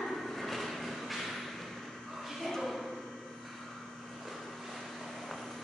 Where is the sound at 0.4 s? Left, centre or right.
Centre.